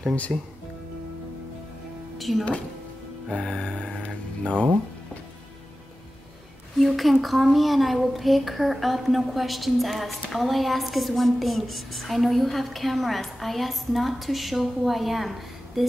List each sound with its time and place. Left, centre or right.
0.3 s speech: centre
2.1 s music: centre
3.3 s music: centre
6.8 s speech: centre